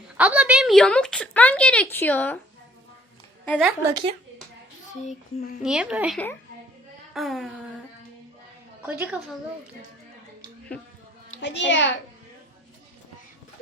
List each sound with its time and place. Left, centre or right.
0.2 s a woman's voice: centre
3.4 s a woman's voice: centre
3.8 s speech: centre
5.6 s a woman's voice: centre
8.8 s a woman's voice: centre
11.3 s a child's voice: left